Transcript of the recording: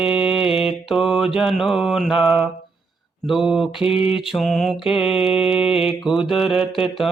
તો જનોના દુખી છું કે કુદરત.